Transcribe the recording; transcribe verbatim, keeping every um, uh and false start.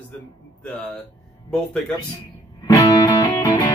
The, the both pickups.